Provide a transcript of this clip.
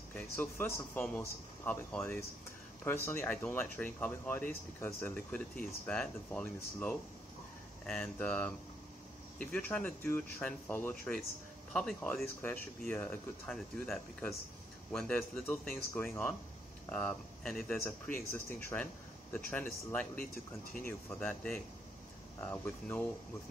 Okay, so first and foremost, public holidays. Personally, I don't like trading public holidays because the liquidity is bad, the volume is low, and if you're trying to do trend follow trades, public holidays could actually be a good time to do that, because when there's little things going on, and if there's a pre-existing trend, the trend is likely to continue for that day with no